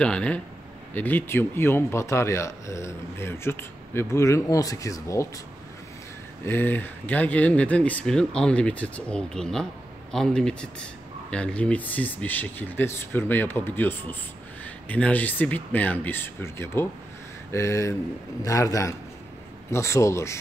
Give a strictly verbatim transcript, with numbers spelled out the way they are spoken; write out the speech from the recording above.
Tane e, lityum iyon batarya e, mevcut ve bu ürün on sekiz volt. E, gel gelelim neden isminin Unlimited olduğuna. Unlimited, yani limitsiz bir şekilde süpürme yapabiliyorsunuz. Enerjisi bitmeyen bir süpürge bu. E, nereden, nasıl olur?